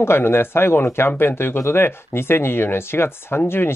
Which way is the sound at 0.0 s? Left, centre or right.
Left.